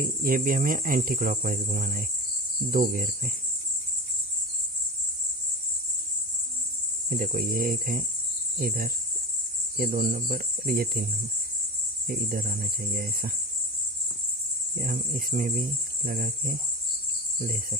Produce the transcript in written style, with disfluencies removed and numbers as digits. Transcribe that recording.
ये भी हमें एंटी क्लॉकवाइज घुमाना है 2 गियर पे। ये देखो ये एक है इधर, ये 2 नंबर और ये 3 नंबर, ये इधर आना चाहिए ऐसा। ये हम इसमें भी लगा के ले सकते।